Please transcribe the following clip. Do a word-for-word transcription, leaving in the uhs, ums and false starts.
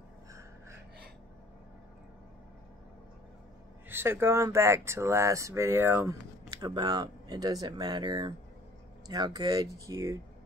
So going back to the last video about it doesn't matter how good you